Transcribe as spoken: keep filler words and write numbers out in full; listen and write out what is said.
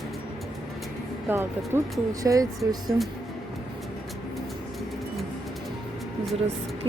Так, а тут виходить ось зразки.